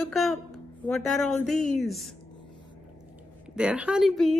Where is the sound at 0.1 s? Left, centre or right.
Centre.